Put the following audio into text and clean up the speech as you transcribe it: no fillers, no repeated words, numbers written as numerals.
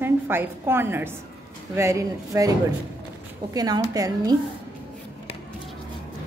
And 5 corners. Very, very good. Okay, now tell me.